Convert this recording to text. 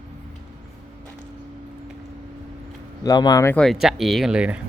เรามาไม่ค่อยจะเอกันเลยนะ